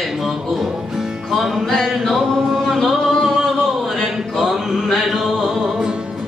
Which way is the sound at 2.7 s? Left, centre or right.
Centre.